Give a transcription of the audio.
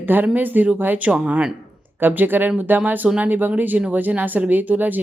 ધર્મેશ ધીરુભાઈ ચૌહાણ. કબજે કરેલ મુદ્દામાલ સોનાની બંગડી, જેનું વજન આશરે 2 તોલા.